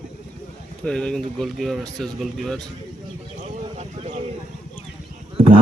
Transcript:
তো এটা কিন্তু goalkeeper versus goalkeeper.